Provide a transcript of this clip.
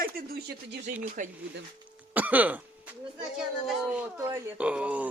Давайте дужче, тоді вже й нюхать будемо. Ну, спочатку надо О, туалет.